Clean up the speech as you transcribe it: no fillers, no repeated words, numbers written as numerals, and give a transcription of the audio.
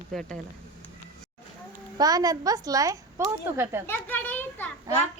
पेटायला. पाण्यात बसलाय, पोहतो का त्यात? हा?